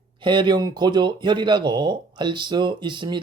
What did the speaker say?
해령고조혈이라고 할 수 있습니다.